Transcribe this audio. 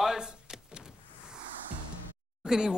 Can he